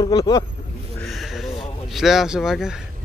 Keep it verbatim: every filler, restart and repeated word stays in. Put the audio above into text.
Qilib. Ishlar yaxshimi, aka?